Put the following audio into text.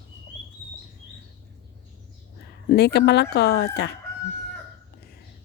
นี่ก็มะละกอจ้ะ